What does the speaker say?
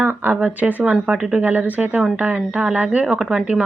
అవి వచ్చేసి 142 క్యాలరీస్ అయితే ఉంటాయంట. అలాగే ఒక 20.